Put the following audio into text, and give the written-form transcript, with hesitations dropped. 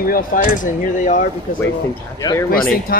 Real fires, and here they are because wasting taxpayer money.